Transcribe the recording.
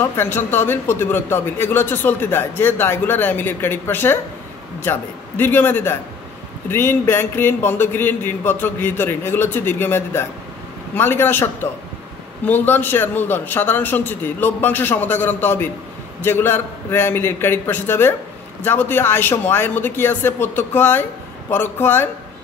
Pension তহবিল, প্রতিপূরক তহবিল, এগুলো হচ্ছে চলতি দায়, যে দায়গুলো রেয়ামিলের ক্রেডিট পাশে যাবে। দীর্ঘমেয়াদী দায়, ঋণ, ব্যাংক ঋণ, বন্ধক ঋণ, ঋণপত্র, গৃহীত ঋণ, এগুলো হচ্ছে দীর্ঘমেয়াদী দায়। মালিকানা শর্ত, মূলধন, শেয়ার মূলধন, সাধারণ সঞ্চিতি, লভ্যাংশ সমতাকরণ তহবিল, যেগুলার রেয়ামিলের ক্রেডিট পাশে যাবে। যাবতীয় আয়সমূহ, আয়ের মধ্যে কি আছে? প্রত্যক্ষ আয়, পরোক্ষ আয়,